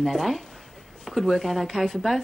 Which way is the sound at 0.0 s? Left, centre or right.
Centre.